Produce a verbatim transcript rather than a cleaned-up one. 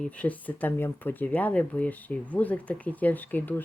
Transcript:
I wszyscy tam ją podziwiali, bo jeszcze i wózek taki ciężki, duży.